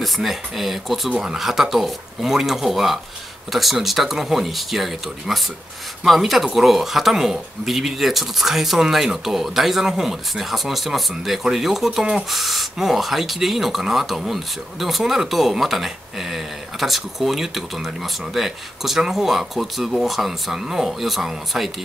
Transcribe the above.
ですね、交通防犯の旗と重りの方は私の自宅の方に引き上げております。まあ見たところ旗もビリビリでちょっと使えそうにないのと、台座の方もですね破損してますんで、これ両方とももう廃棄でいいのかなと思うんですよ。でもそうなるとまたね、新しく購入ってことになりますので、こちらの方は交通防犯さんの予算を割いて。